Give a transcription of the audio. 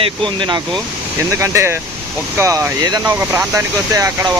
ఎక్కువ ఉంది నాకు. ఎందుకంటే ఏదన్నా ఒక ప్రాంతానికి వస్తే అక్కడ.